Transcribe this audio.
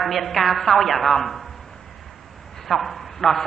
មានការសោយអារម្មណ៍សុខដ៏។